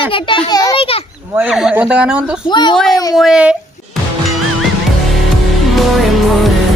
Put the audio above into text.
कोणतं गाणं म्हणतोस? मोये मोये.